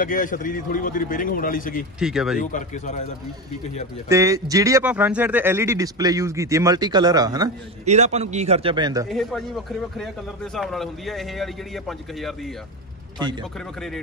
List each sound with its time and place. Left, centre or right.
0.0 s a man's voice: left
2.0 s a man's voice: centre
2.5 s speech: left
4.1 s speech: centre
7.8 s a man's voice: right
9.1 s a man's voice: centre
13.2 s speech: centre